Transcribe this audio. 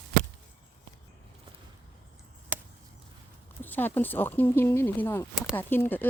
รสชาติเพิ่นสิออกหิมๆ นี่นี่พี่น้อง ผักกาดหินก็เอิ